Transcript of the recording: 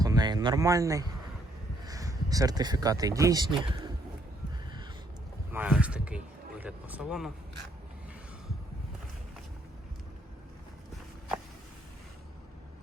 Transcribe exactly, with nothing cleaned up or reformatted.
У неї нормальний. Сертифікати дійсні. Має ось такий вигляд по салону.